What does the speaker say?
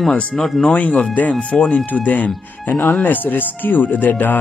Animals, not knowing of them, fall into them, and unless rescued, they die.